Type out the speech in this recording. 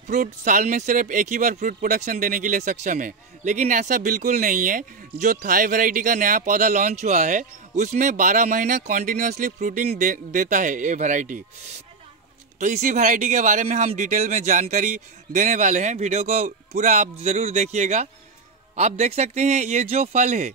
Fruit साल में सिर्फ एक ही बार फ्रूट प्रोडक्शन देने के लिए सक्षम है, लेकिन ऐसा बिल्कुल नहीं है। जो थाई वैरायटी का नया पौधा लॉन्च हुआ है उसमें 12 महीना कॉन्टिन्यूसली फ्रूटिंग देता है ये वैरायटी। तो इसी वैरायटी के बारे में हम डिटेल में जानकारी देने वाले हैं। वीडियो को पूरा आप ज़रूर देखिएगा। आप देख सकते हैं ये जो फल है।